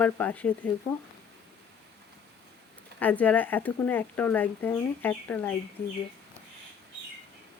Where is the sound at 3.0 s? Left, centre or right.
Centre.